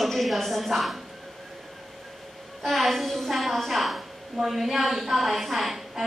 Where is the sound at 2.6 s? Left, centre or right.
Centre.